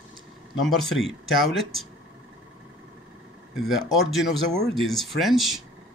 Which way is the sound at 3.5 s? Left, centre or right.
Centre.